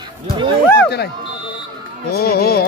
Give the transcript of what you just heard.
त्यसलाई। हो।